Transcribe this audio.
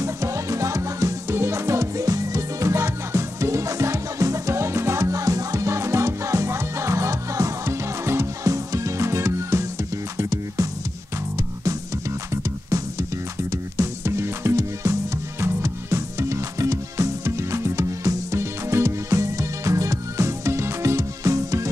(no speech)